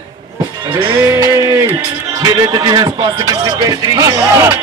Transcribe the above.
Ei, direito de resposta MC Pedrinho.